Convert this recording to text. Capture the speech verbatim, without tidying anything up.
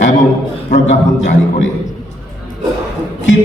এবং প্রজ্ঞাপন জারি করে। কিন্তু।